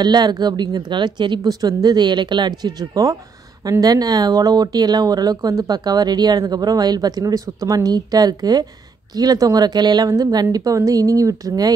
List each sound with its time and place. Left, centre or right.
0.0 s speech: right
1.5 s a woman's voice: right